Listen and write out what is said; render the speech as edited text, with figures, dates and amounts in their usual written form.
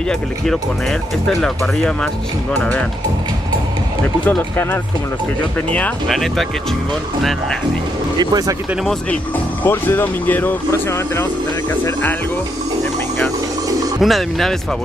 Que le quiero poner. Esta es la parrilla más chingona, vean. Le puso los canards como los que yo tenía. La neta, que chingón una nave. Y pues aquí tenemos el Porsche de Dominguero. Próximamente vamos a tener que hacer algo en venganza. Una de mis naves favoritas.